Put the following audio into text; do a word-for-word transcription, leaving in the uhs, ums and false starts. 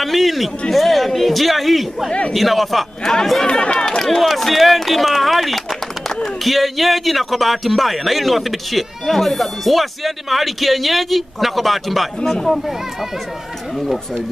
Amini njia hii inawafaa. Huwa siendi mahali kienyeji na kwa bahati mbaya, na hili niwathibitishie, huwa siendi mahali kienyeji na kwa bahati mbaya. Mungu akusaidie.